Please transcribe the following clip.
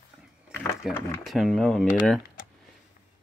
I've got my 10 millimeter.